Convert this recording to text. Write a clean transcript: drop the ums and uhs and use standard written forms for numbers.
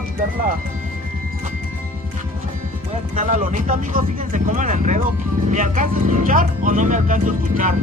Voy a quitar la lonita, amigos. Fíjense cómo el enredo. ¿Me alcanzo a escuchar o no me alcanzo a escuchar?